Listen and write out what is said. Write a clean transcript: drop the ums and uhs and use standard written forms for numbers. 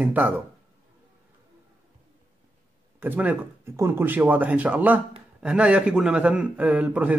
Sentado. كنتمنى يكون كل شيء واضح ان شاء الله. هنايا كيقول لنا مثلا.